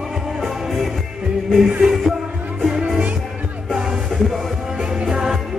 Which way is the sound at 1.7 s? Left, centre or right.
Centre.